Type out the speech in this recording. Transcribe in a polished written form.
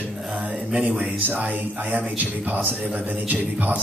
In many ways. I am HIV positive. I've been HIV positive.